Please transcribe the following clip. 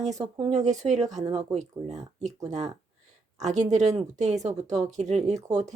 에서 폭력의 수위를 가늠하고 있구나. 악인들은 모태에서부터 길을 잃고.